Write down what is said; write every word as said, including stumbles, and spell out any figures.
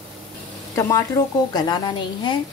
टमाटरों को गलाना नहीं है।